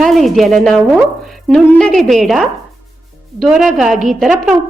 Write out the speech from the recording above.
ಇದೆಯಲ್ಲ, ನಾವು ನುಣ್ಣಗೆ ಬೇಡ, ದೊರಗಾಗಿ ಈ ಥರ.